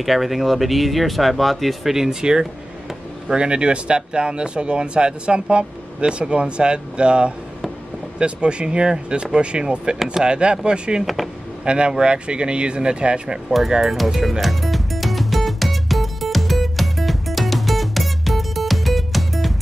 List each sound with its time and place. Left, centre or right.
0.0 s speech: centre
2.0 s speech: right
3.3 s speech: right
13.7 s speech: centre
14.4 s music: centre